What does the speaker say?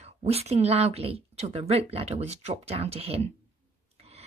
whistling loudly till the rope ladder was dropped down to him.